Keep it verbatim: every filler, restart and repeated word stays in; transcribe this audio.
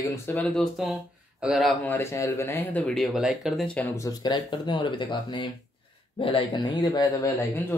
लेकिन उससे पहले दोस्तों, अगर आप हमारे चैनल पर नए हैं तो वीडियो को लाइक कर दें, चैनल को सब्सक्राइब कर दें और अभी तक आपने बेल आइकन नहीं दबाया तो बेल आइकन।